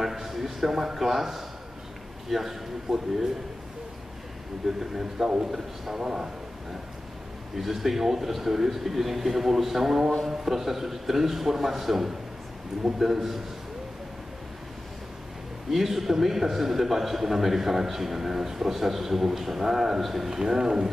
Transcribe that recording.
Marxista é uma classe que assume o poder em detrimento da outra que estava lá, né? Existem outras teorias que dizem que revolução é um processo de transformação, de mudanças. E isso também está sendo debatido na América Latina, né? Os processos revolucionários, religião.